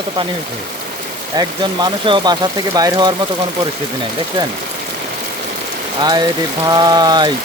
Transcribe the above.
পানি হয়েছে, একজন মানুষও বাসা থেকে বাইর হওয়ার মতো কোনো পরিস্থিতি নেই, দেখছেন? আয় রে ভাই।